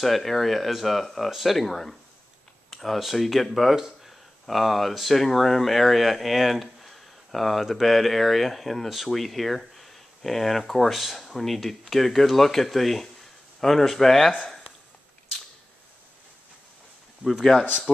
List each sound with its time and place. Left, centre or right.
0.0 s speech: centre
2.7 s a sound: centre
3.0 s speech: centre
3.7 s speech: centre
4.5 s speech: centre
17.2 s speech: centre
17.9 s speech: right